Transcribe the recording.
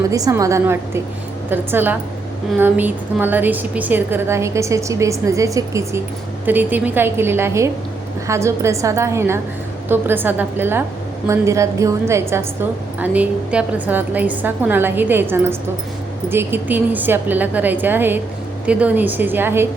समाधान वाटते. तर चला, मी इथे तुम्हाला रेसिपी शेअर करत आहे. कशाची? बेसनाच्या चिक्कीची. तर इथे मी काय केलेलं आहे, हा जो प्रसाद आहे ना, तो प्रसाद आपल्याला मंदिरात घेऊन जायचा असतो आणि त्या प्रसादातला हिस्सा कोणालाही द्यायचा नसतो. जे की 3 हिस्से आपल्याला करायचे आहेत, ते 2 हिस्से जे आहेत.